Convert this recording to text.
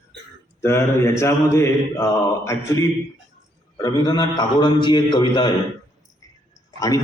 तर याच्यामध्ये ॲक्च्युली रवींद्रनाथ टागोरांची एक कविता आहे आणि.